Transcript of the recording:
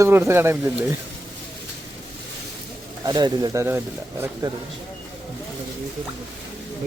Fruits കട എനിക്കില്ലേ? അര പറ്റില്ല കേട്ടോ, അര പറ്റില്ല. കറക്റ്റ്.